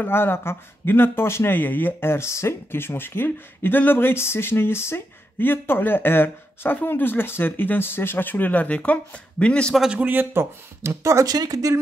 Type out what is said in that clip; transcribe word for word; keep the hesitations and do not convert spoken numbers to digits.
العلاقة. قلنا ال tau شنو هي؟ هي R C، كاينش مشكل. إذا لا بغيت C، شنو هي C؟ هي ال tau على R، صافي، وندوز للحساب. إذا C اش غتولي لكم؟ بالنسبة غتقول لي ال tau، ال tau عاوتاني كدير.